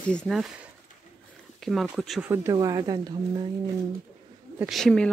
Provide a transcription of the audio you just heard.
19. كيما راكم تشوفوا الدواعد عندهم يعني داكشي.